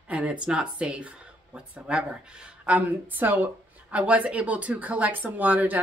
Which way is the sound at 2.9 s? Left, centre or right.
Right.